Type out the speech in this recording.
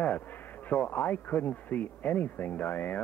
So I couldn't see anything, Diane.